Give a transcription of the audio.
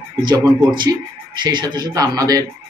উদযাপন করছি। সেই সাথে সাথে আপনাদের